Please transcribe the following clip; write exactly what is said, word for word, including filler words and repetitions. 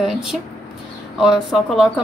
Ó, eu só coloco.